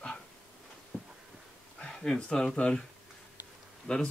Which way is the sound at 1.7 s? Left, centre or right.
Centre.